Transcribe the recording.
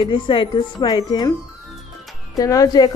Decide to spite him. So now Jacob.